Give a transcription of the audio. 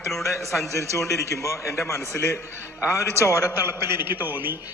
ൂടെ സഞ്ചരിച്ചുകൊണ്ടിരിക്കുമ്പോൾ എന്റെ മനസ്സിൽ ആ ഒരു ചോരത്തളപ്പിൽ എനിക്ക് തോന്നി.